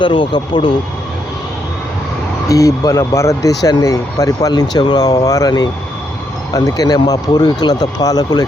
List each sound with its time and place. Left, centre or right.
0.0 s speech: left
2.5 s speech: left
6.7 s speech: left